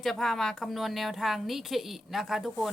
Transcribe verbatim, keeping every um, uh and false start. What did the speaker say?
จะพามาคำนวณแนวทางนิเคอินะคะทุกคน